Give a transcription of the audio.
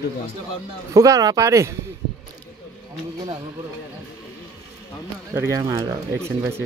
फुकार पारी। एकछिनपछि।